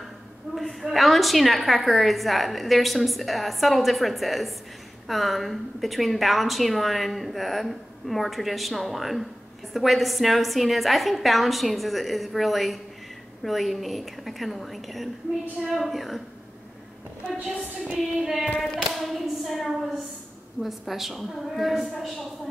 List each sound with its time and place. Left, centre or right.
0.6 s a sound: centre
0.8 s a woman's voice: centre
17.3 s a woman's voice: centre
17.8 s female singing: centre
18.9 s a woman's voice: centre